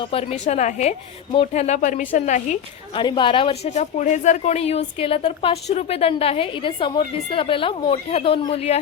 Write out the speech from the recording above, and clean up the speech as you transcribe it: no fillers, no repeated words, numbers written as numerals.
Permission आहे, मोठ्यांना permission नाही. आणि 12 वर्षाच्या पुढे जर कोणी यूज केलं तर 500 रुपये दंड आहे. इथे समोर दिसतात आपल्याला मोठ्या दोन मुली.